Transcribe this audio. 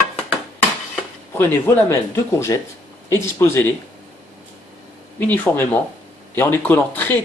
Prenez vos lamelles de courgettes et disposez-les uniformément et en les collant très